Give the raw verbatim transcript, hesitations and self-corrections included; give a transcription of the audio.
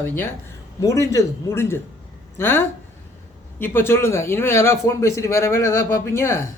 முடிஞ்சது முடிஞ்சது. ஆ, இப்போ சொல்லுங்கள், இனிமேல் யாராவது ஃபோன் பேசிட்டு வேறு வேலை ஏதாவது பார்ப்பீங்க?